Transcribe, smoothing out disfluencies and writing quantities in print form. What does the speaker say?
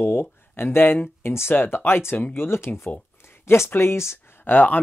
And then insert the item you're looking for. Yes, please. I'm